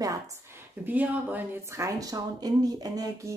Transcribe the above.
März. Wir wollen jetzt reinschauen in die Energie.